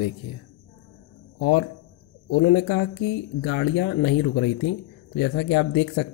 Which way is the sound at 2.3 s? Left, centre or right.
Left.